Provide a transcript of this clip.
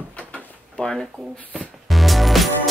Barnacles.